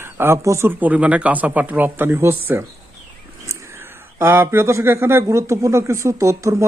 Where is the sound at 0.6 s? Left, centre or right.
Right.